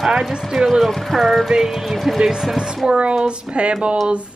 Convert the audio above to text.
I just do a little curvy. You can do some swirls, pebbles.